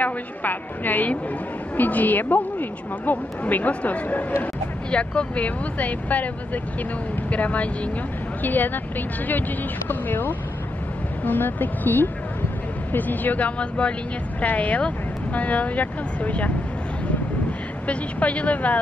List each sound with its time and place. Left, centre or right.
0.0 s speech: left
8.4 s speech: left